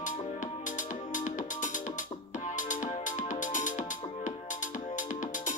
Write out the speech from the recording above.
(no speech)